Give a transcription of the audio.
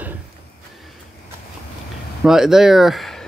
Right there.